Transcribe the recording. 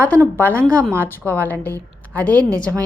అతను బలంగా మార్చుకోవాలండి. అదే నిజమైన.